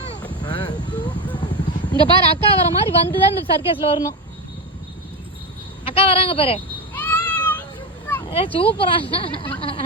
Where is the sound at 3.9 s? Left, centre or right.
Centre.